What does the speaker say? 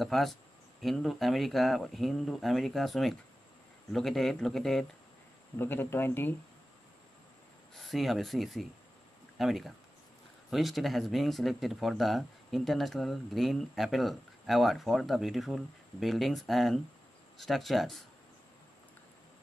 The first Hindu America Summit located 20 C হবে, C, America. Which state has been selected for the International Green Apple Award for the beautiful buildings and structures?